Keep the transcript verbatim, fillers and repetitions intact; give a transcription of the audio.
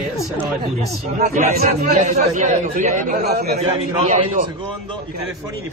Se no è durissima. Grazie. Via i microfoni, un secondo, i telefonini.